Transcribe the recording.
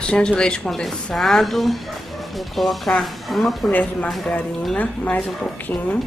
Caixinha de leite condensado. Vou colocar uma colher de margarina, mais um pouquinho.